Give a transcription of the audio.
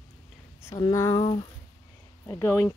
So now we're going